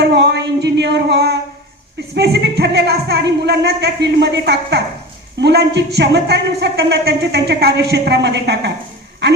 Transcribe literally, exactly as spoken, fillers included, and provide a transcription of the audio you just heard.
व्हावा, इंजिनियर व्हावा, स्पेसिफिक ठरलेलं असतं आणि मुलांना त्या फील्डमध्ये टाकतात. मुलांची क्षमतेनुसार त्यांना त्यांच्या त्यांच्या कार्यक्षेत्रामध्ये टाका. आणि.